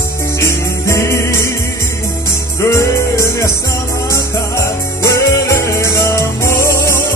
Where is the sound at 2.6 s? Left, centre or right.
Left.